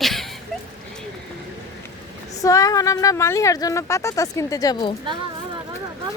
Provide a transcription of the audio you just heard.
So এখন আমরা মালিহার জন্য পাতাতাস কিনতে যাব।